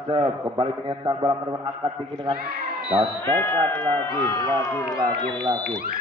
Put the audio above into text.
Kembali menyentak bola ke depan, angkat tinggi dengan contekan lagi.